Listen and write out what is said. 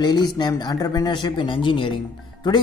Playlist named Entrepreneurship in Engineering. Today